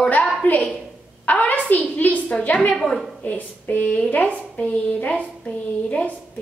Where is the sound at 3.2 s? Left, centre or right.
Left.